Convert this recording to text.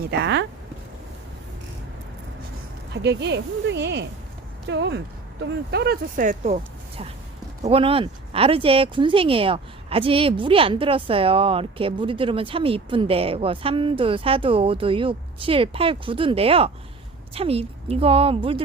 가격이 홍등이 좀 떨어졌어요 또. 자, 요거는 아르제 군생이에요. 아직 물이 안 들었어요. 이렇게 물이 들으면 참 이쁜데, 이거 3두, 4두, 5두, 6, 7, 8, 9두인데요. 참 이거 물.